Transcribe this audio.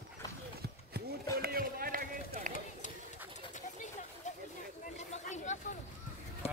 Gut, Leo, weiter geht's dann.